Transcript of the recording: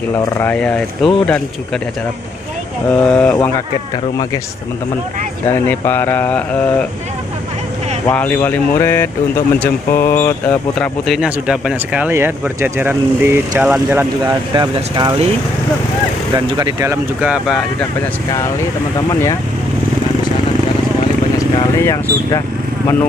Kilau Raya itu, dan juga di acara uang kaget Daruma guys teman-teman. Dan ini para wali-wali murid untuk menjemput putra-putrinya sudah banyak sekali ya, berjajaran di jalan-jalan juga ada banyak sekali, dan juga di dalam juga sudah banyak sekali teman-teman ya. Di sana sekali banyak sekali yang sudah menunggu.